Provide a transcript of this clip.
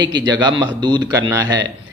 की जगह महदूद करना है।